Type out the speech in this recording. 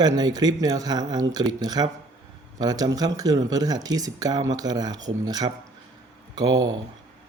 กันในคลิปแนวทางอังกฤษนะครับ ประจำค่ำคืนวันพฤหัสที่ 19 มกราคมนะครับ ก็